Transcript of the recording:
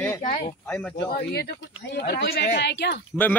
क्या है? भाई मत जाओ। ये तो कुछ कोई बैठा है क्या?